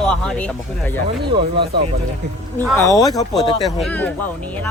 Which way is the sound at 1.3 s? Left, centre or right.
Centre.